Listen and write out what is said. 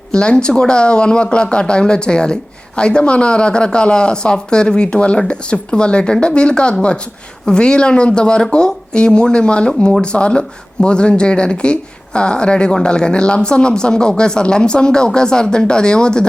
Lunch కూడా 1 o'clock ఆ టైంలో చేయాలి. అయితే మన రకరకాల సాఫ్ట్వేర్ వీటి వల్ల, షిఫ్ట్ వల్ల ఏంటంటే వీలు కాకపోవచ్చు. వీలైనంత వరకు ఈ 3 నియమాలు 3 సార్లు భోజనం చేయడానికి రెడీగా ఉండాలి. కానీ లంసంగా ఒకేసారి తింటే అది ఏమవుతుంది?